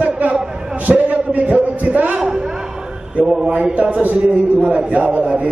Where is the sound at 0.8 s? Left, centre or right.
Right.